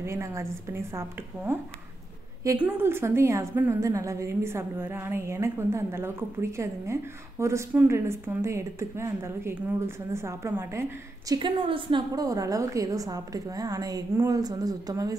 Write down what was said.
அதுவே நாங்கள் அட்ஜஸ்ட் பண்ணி சாப்பிட்டுக்குவோம். எக் நூடுல்ஸ் வந்து என் ஹஸ்பண்ட் வந்து நல்லா விரும்பி சாப்பிடுவார். ஆனால் எனக்கு வந்து அந்த அளவுக்கு பிடிக்காதுங்க. ஒரு ஸ்பூன் 2 ஸ்பூன் தான் எடுத்துக்குவேன். அந்த அளவுக்கு எக் நூடுல்ஸ் வந்து சாப்பிட மாட்டேன். சிக்கன் நூடுல்ஸ்னால் கூட ஓரளவுக்கு ஏதோ சாப்பிட்டுக்குவேன். ஆனால் எக் நூடுல்ஸ் வந்து சுத்தமாகவே.